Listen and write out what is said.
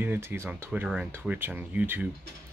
Communities on Twitter and Twitch and YouTube.